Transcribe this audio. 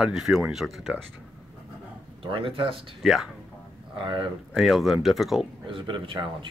How did you feel when you took the test? During the test? Yeah. Any of them difficult? It was a bit of a challenge.